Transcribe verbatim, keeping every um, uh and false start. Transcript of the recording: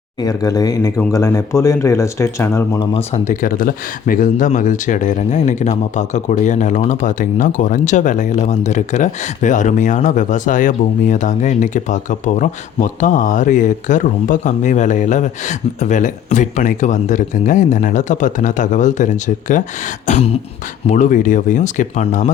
நேயர்களே, இன்றைக்கி உங்களை Napoleon real estate channel மூலமாக சந்திக்கிறதுல மிகுந்த மகிழ்ச்சி அடைகிறேங்க. இன்றைக்கி நம்ம பார்க்கக்கூடிய நிலம்னு பார்த்தீங்கன்னா, குறைஞ்ச விலையில் வந்திருக்கிற அருமையான விவசாய பூமியை தாங்க இன்றைக்கி பார்க்க போகிறோம். மொத்தம் ஆறு ஏக்கர் ரொம்ப கம்மி விலையில் விலை விற்பனைக்கு வந்திருக்குங்க. இந்த நிலத்தை பற்றின தகவல் தெரிஞ்சுக்க முழு வீடியோவையும் ஸ்கிப் பண்ணாமல்.